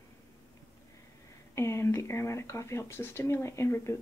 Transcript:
And the aromatic coffee helps to stimulate and reboot.